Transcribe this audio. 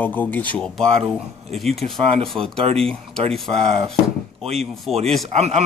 Go get you a bottle. If you can find it for 30, 35, or even 40. I'm